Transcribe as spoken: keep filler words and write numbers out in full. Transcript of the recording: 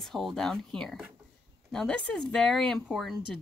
Hole down here. Now this is very important to